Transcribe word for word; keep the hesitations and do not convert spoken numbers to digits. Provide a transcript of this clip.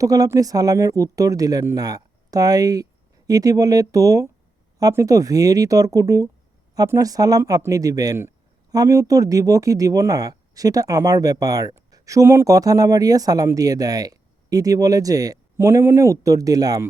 কাল আপনি সালামের উত্তর দিলেন না, তাই। ইতি বলে, তো আপনি তো ভেরি তর্কডু, আপনার সালাম আপনি দিবেন, আমি উত্তর দিব কি দিব না সেটা আমার ব্যাপার। সুমন কথা না বাড়িয়ে সালাম দিয়ে দেয়। ইতি বলে যে মনে মনে উত্তর দিলাম।